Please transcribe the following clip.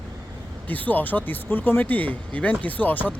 কিছু অসৎ school committee, even কিছু অসৎ।